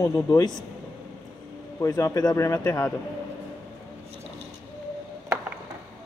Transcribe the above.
Ou no 2, pois é uma PWM aterrada.